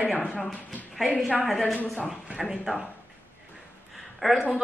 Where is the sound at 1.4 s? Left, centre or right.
Centre.